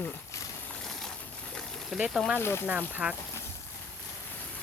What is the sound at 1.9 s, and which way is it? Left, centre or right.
Speech, centre.